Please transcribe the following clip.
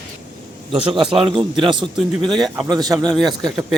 দর্শক আসসালামু আলাইকুম, দিনাজপুর 20 থেকে আপনাদের সামনে আমি আজকে একটা।